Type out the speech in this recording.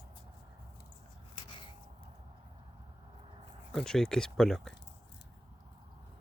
Короче, якийсь поляк.